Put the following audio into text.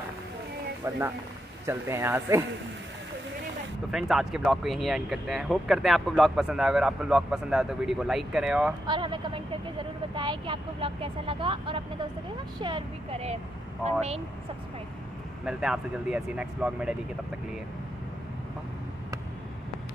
वरना चलते हैं यहाँ से। तो फ्रेंड्स आज के ब्लॉग को यहीं एंड करते हैं। होप करते हैं आपको ब्लॉग पसंद आया। अगर आपको ब्लॉग पसंद आया तो वीडियो को लाइक करें और हमें कमेंट करके ज़रूर बताएं कि आपको ब्लॉग कैसा लगा, और अपने दोस्तों के साथ शेयर भी करें और मेन सब्सक्राइब। मिलते हैं आपसे जल्दी ऐसी नेक्स्ट ब्लॉग में दिल्ली के, तब तक के लिए।